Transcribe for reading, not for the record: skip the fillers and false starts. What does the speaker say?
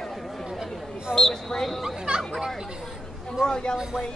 Oh, it was free? And we're all yelling, way.